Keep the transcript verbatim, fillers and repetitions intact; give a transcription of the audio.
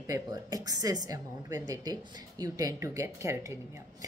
Pepper, excess amount when they take, you tend to get carotenemia.